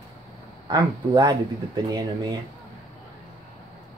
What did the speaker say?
I'm glad to be the banana man.